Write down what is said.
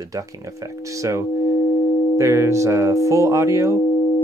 The ducking effect. So there's full audio.